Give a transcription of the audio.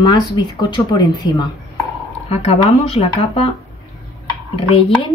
Más bizcocho por encima. Acabamos la capa rellena.